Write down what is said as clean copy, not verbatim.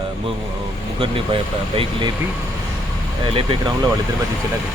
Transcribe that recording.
ముగ్గురిని పైకి లేపే క్రమంలో వాళ్ళిద్దరి మధ్య చిన్న.